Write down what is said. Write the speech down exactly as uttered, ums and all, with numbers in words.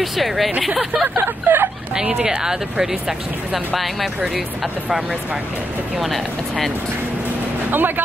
Shirt right now. I need to get out of the produce section because I'm buying my produce at the farmer's market if you want to attend. Oh my god.